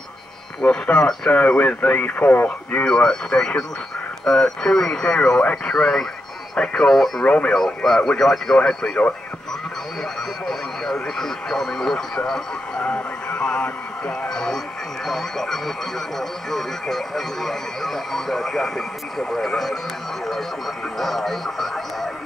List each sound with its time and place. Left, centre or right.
0.8 s speech: centre
7.2 s speech: centre
7.5 s speech: centre
10.4 s radio: centre
16.2 s speech: centre